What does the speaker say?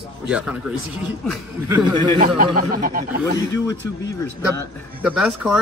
Which is kind of crazy. What do you do with two beavers, Pat? The best card.